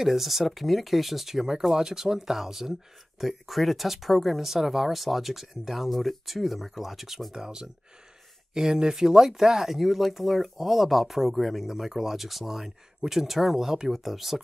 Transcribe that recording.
It is to set up communications to your MicroLogix 1000, to create a test program inside of RSLogix and download it to the MicroLogix 1000. And if you like that and you would like to learn all about programming the MicroLogix line, which in turn will help you with the Slick